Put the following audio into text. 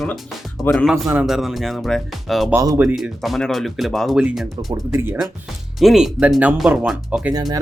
അപ്പോൾ രണ്ടാം സ്ഥാനം എന്തായിരുന്നാലും ഞാൻ നമ്മുടെ ബാഹുബലി, തമന്നയുടെ ലുക്കിൽ ബാഹുബലി ഞാൻ ഇപ്പോൾ കൊടുത്തിരിക്കുകയാണ്. ഇനി the number 1. Okay, ഞാൻ നേരത്തെ.